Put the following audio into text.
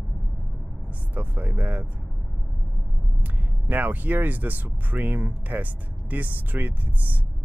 Stuff like that. Now here is the supreme test. This street, it's